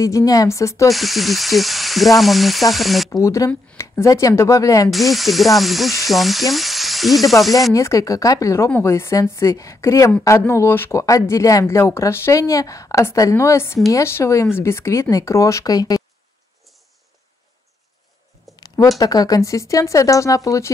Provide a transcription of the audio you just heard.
Соединяем со 150 граммами сахарной пудры, затем добавляем 200 грамм сгущенки и добавляем несколько капель ромовой эссенции. Крем одну ложку отделяем для украшения, остальное смешиваем с бисквитной крошкой. Вот такая консистенция должна получиться.